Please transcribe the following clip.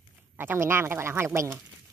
Ở trong miền Nam người ta gọi là hoa lục bình này.